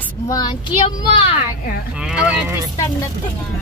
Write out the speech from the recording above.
Man, Kia Mark. Our artistang natin.